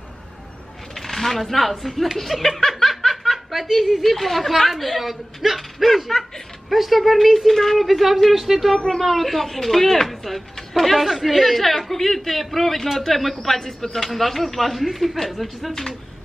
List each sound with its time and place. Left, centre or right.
0.9 s speech: centre
2.9 s snicker: centre
3.7 s speech: centre
4.0 s speech: centre
8.7 s speech: centre
9.0 s speech: centre
13.7 s speech: centre
14.0 s speech: centre